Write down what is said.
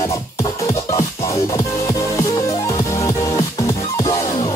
(no speech)